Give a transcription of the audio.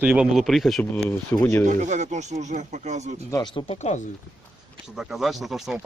Тоді вам було приїхати, щоб сьогодні. Доказать о том, что уже показывают. Да, что показывает. Что доказать, что то, что он.